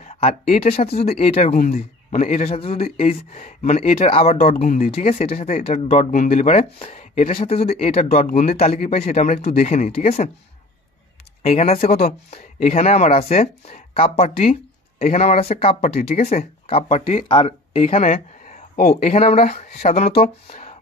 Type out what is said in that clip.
আর এইটার সাথে যদি এইটার গুণ দিই, মানে এটার সাথে যদি এই মানে এটার আবার ডট গুণ দিই, ঠিক আছে, এটার সাথে এটার ডট গুণ দিলে পারে, এটার সাথে যদি এটার ডট গুণ দিই তাহলে কি পাই সেটা আমরা একটু দেখে নিই, ঠিক আছে। এখানে আছে কত, এখানে আমার আছে কাপ্পা টি, এখানে আমার আছে কাপ্পা টি, ঠিক আছে, কাপ্পা টি। আর এইখানে এখানে আমরা সাধারণত